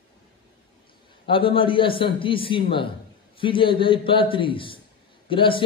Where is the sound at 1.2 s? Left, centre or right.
Left.